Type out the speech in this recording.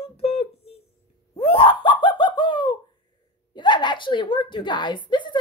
Doggy. Whoa! That actually worked, you guys. This is